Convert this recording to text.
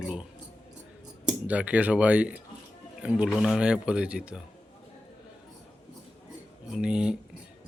যাকে সবাই বুলু নামে পরিচিত। উনি।